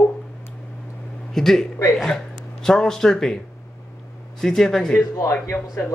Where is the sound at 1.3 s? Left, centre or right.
Centre.